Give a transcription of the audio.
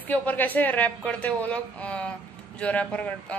इसके ऊपर कैसे रैप करते वो लोग, जो रैपर।